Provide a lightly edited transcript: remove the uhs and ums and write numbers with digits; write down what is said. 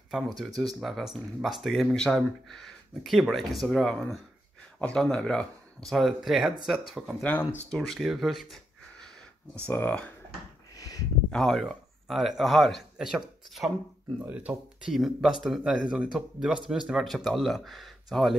25 000 bare for den beste gamingskjerm. Men keyboard er ikke så bra, men alt annet er bra. Og så har jeg tre headset, folk kan trene, stor skrivepult. Og så jeg har kjøpt 15 av de topp 10 beste, nei, de beste musene i verden, kjøpte alle. Så jeg har